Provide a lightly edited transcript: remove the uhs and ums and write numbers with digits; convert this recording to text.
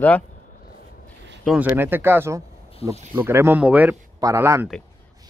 ¿Verdad? Entonces, en este caso, lo queremos mover para adelante.